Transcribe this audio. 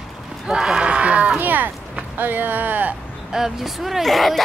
Как там Артем? Нет, в ДЮСШ родилась.